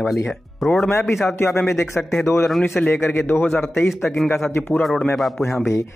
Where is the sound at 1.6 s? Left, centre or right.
Left.